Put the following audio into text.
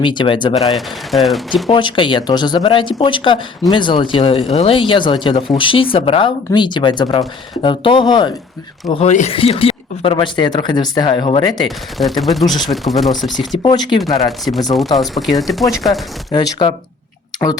Мій teammate забирає тіпочка, я теж забираю тіпочка. Ми залетіли, я залетів на full 6, забрав, мій teammate забрав того. Пробачте, я трохи не встигаю говорити. Ми дуже швидко виносив всіх тіпочків, на радці ми залутали спокійно тіпочка.